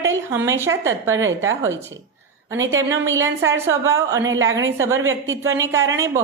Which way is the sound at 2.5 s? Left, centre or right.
Right.